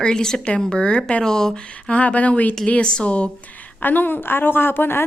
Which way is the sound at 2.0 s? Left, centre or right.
Left.